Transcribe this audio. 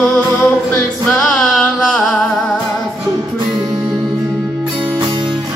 Makes my life complete.